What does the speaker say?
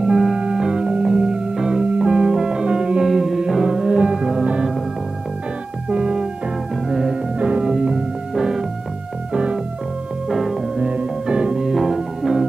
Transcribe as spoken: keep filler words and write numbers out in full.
Jesus on the cross, let me live, let me live.